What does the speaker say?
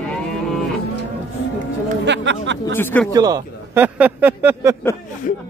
340 kilo.